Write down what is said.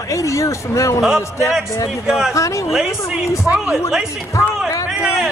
80 years from now, when Up next, we've got Honey, Lacey Pruitt. Lacey Pruitt, big hand.